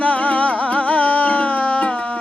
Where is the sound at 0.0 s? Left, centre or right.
Left.